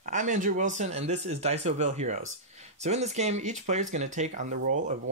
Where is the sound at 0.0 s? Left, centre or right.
Right.